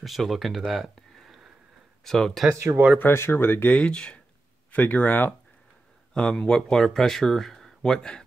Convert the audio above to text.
So look into that. So test your water pressure with a gauge. Figure out what